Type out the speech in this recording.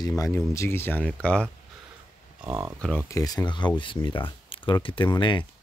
많이 움직이지 않을까 그렇게 생각하고 있습니다. 그렇기 때문에.